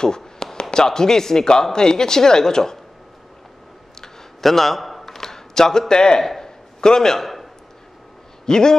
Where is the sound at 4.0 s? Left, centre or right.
Centre.